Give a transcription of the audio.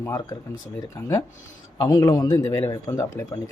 Mark இருக்குன்னு சொல்லியிருக்காங்க. அவங்களும் வந்து இந்த வேலைவாய்ப்பு வந்து அப்ளை பண்ணிக்கலாம்.